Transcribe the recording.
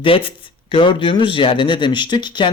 That gördüğümüz yerde ne demiştik?